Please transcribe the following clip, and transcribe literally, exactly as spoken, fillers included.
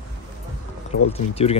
Qirq olti mingta yurgan.